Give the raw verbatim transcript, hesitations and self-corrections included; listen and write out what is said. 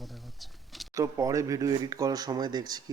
দেখা হচ্ছে। তো পরে ভিডিও এডিট করার সময় দেখছি কি।